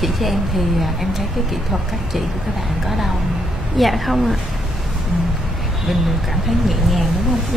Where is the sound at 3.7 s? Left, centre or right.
Centre.